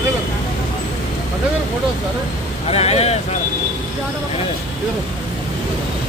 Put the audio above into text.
Photo sir. అరే sir.